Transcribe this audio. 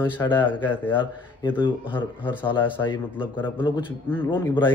Side आके कहते यार ये तो हर साल ऐसा ही मतलब करा, मतलब कुछ उनकी बुराई।